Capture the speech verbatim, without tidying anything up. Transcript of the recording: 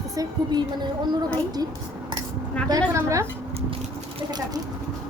খুবই মানে অন্যরকম একটি। তো এখন আমরা এটা কাটি।